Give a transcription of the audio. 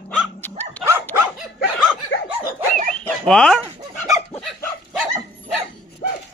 What?